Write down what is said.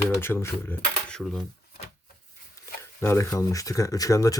Açalım şöyle. Şuradan. Nerede kalmıştık? Ha, üçgende.